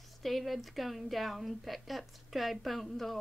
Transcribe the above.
Status going down, pick up dry bones.